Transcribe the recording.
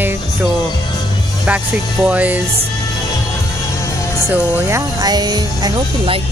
To Backstreet Boys. So yeah, I hope you like.